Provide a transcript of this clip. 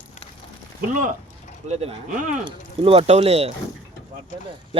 Full. Full పట్టవులే.